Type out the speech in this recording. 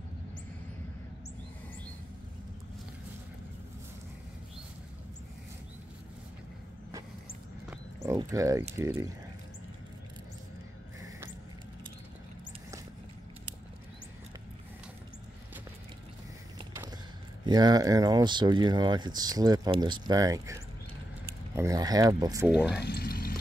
Okay, kitty. Yeah, and also, you know, I could slip on this bank. I mean, I have before.